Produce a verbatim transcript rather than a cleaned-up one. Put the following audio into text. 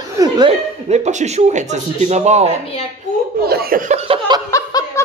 Lej, lej pa še šuhece sem ti nabavil. Mi je kupil.